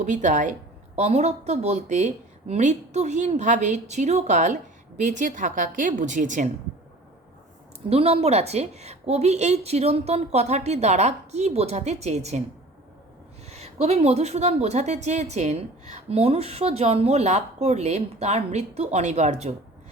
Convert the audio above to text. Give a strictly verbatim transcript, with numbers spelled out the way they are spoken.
কবিতায় অমরত্ব বলতে মৃত্যুহীনভাবে চিরকাল বেঁচে থাকাকে বুঝিয়েছেন। দু নম্বর আছে, কবি এই চিরন্তন কথাটি দ্বারা কি বোঝাতে চেয়েছেন? কবি মধুসূদন বোঝাতে চেয়েছেন, মনুষ্য জন্ম লাভ করলে তার মৃত্যু অনিবার্য।